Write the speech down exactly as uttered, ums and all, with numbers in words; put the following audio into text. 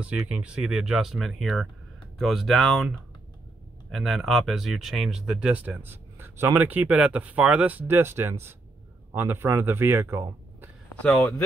So you can see the adjustment here goes down and then up as you change the distance. So I'm gonna keep it at the farthest distance on the front of the vehicle. So this